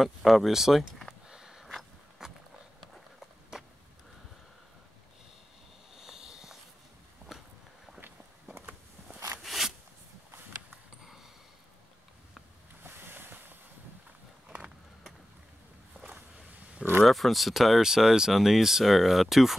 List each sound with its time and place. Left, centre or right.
0.0 s speech: centre
1.2 s a sound: centre
3.5 s vehicle: centre
5.9 s a sound: centre
9.4 s zipper: centre
12.8 s boat: right
17.0 s speech: centre